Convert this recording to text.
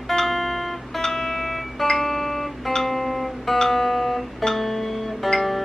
(no speech)